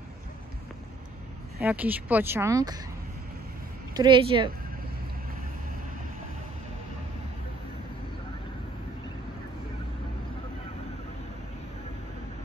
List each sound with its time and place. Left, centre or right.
1.6 s speech: centre
3.9 s speech: centre